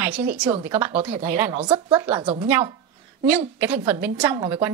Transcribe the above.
Trên thị trường thì các bạn có thể thấy là nó rất rất là giống nhau, nhưng cái thành phần bên trong nó mới quan.